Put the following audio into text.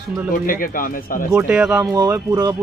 सुंदर लग रही है। गोटे का काम है सारा इसके अंदर। गोटे का काम हुआ हुआ है पूरा का पूरा।